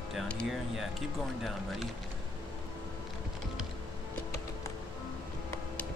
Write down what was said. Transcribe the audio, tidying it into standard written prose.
Down here? Yeah, keep going down, buddy.